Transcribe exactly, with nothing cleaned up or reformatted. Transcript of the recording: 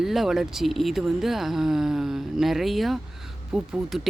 நல்ல வளர்ச்சி. இது வந்து நிறையா பூ பூத்துட்டே.